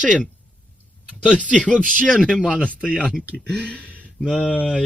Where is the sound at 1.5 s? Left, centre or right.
Left.